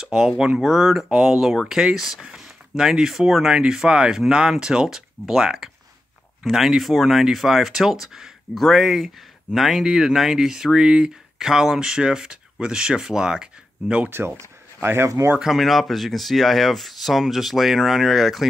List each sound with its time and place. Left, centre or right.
0.0 s speech: centre
14.0 s speech: right
14.3 s speech: right
15.0 s speech: right
15.4 s speech: centre